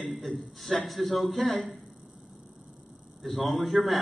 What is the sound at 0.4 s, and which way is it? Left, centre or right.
A man's voice, centre.